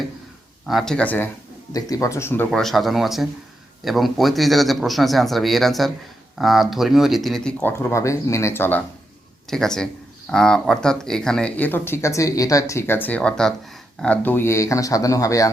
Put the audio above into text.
ঠিক আছে, দেখতেই পাচ্ছ সুন্দর করে সাজানো আছে। এবং 35 জায়গায় যে প্রশ্ন আছে, অ্যান্সার হবে এর অ্যান্সার, ধর্মীয় রীতিনীতি কঠোরভাবে মেনে চলা। ঠিক আছে, অর্থাৎ এখানে এ তো ঠিক আছে, এটা ঠিক আছে, অর্থাৎ 2 এ এখানে সাজানো হবে।